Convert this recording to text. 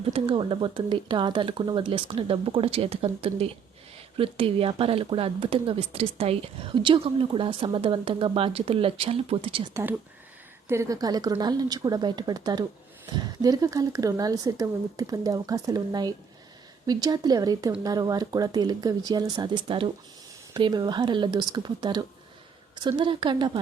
అద్భుతంగా ఉండబోతుంది. రాదనుకున్న వదిలేసుకున్న డబ్బు కూడా చేతికందుతుంది. వృత్తి వ్యాపారాలు కూడా అద్భుతంగా విస్తరిస్తాయి. ఉద్యోగంలో కూడా సమర్థవంతంగా బాధ్యతలు, లక్ష్యాలను పూర్తి చేస్తారు. దీర్ఘకాలిక రుణాల నుంచి కూడా బయటపడతారు. దీర్ఘకాలిక రుణాలు సైతం విముక్తి పొందే అవకాశాలు ఉన్నాయి. విద్యార్థులు ఎవరైతే ఉన్నారో వారు కూడా తేలిగ్గా విజయాలను సాధిస్తారు. ప్రేమ వ్యవహారాల్లో దూసుకుపోతారు. సుందరకాండ.